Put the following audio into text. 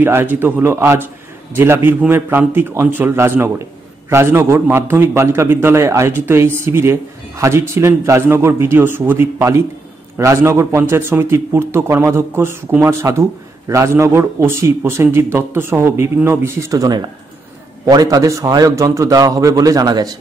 আয়োজিত হলো আজ জেলা বীরভূমের প্রান্তিক অঞ্চল রাজনগরে। রাজনগর মাধ্যমিক বালিকা বিদ্যালয়ে আয়োজিত এই শিবিরে হাজির ছিলেন রাজনগর বিডিও শুভদীপ পালিত, রাজনগর পঞ্চায়েত সমিতির পূর্ত কর্মাধ্যক্ষ সুকুমার সাধু, রাজনগর ওসি প্রসেনজিৎ দত্ত সহ বিভিন্ন বিশিষ্টজনেরা। পরে তাদের সহায়ক যন্ত্র দেওয়া হবে বলে জানা গেছে।